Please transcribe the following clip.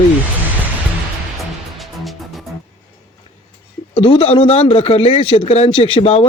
दूध अनुदान रखडले, शेतकऱ्यांचे 152.